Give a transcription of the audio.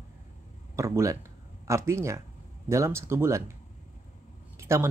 per bulan. Artinya, dalam satu bulan kita